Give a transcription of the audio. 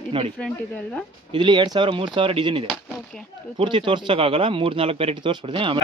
ನೋಡಿ. ಡಿಫ್ರೆಂಟ್ ಇದೆ ಅಲ್ವಾ? ಇದರಲ್ಲಿ 2000 3000 ಡಿಸೈನ್ ಇದೆ. ಪೂರ್ತಿ ತೋರ್ಸೋಕ್ಕಾಗಲ್ಲ, 3-4 ವೆರೈಟಿ ತೋರಿಸ್ಬಿಡ್ತೀನಿ. ಆಮೇಲೆ.